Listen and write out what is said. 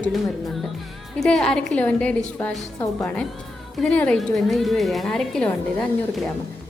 വരുന്നുണ്ട്. ഇത് 1/2 കിലോന്റെ dish wash സോപ്പാണ്. ഇതിന് റേറ്റ് വരുന്നത് 20 രൂപയാണ്. 1/2 കിലോ ഉണ്ട് ഇത്, 500 ഗ്രാം.